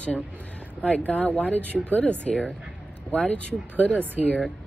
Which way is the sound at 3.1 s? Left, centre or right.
Left.